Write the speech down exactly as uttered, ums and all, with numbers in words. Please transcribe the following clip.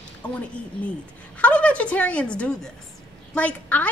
I wanna eat meat. How do vegetarians do this? Like, I